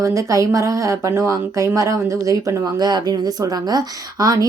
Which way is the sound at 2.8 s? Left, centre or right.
Right.